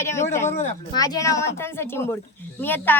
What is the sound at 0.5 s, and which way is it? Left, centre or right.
Speech, left.